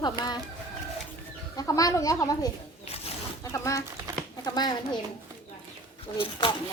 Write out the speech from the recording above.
เข้ามา อย่าเข้ามาลูก อย่าเข้ามาพี้ อย่าเข้ามา อย่าเข้ามา มันเห็น บ่เห็นกล้อง